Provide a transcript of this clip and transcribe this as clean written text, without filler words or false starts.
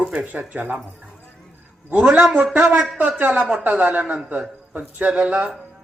गुरुपेक्षा चेला मोठा. गुरुला मोठा वाटतं चेला मोठा झाल्यानंतर, पण चेल्याला.